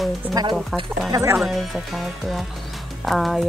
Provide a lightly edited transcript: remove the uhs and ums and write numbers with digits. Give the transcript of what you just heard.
এইপিনে প্ৰসাদ খোৱা হয় আৰু জেঠাই পূৰা।